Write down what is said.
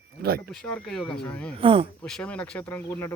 ఎందుకంటే పుష్యార్క యోగం స్వామి. పుష్యమి నక్షత్రం కూడినటువంటి.